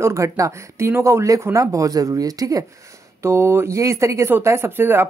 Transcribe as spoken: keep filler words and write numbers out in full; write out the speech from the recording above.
और घटना, तीनों का उल्लेख होना बहुत जरूरी है, ठीक है। तो ये इस तरीके से होता है। सबसे।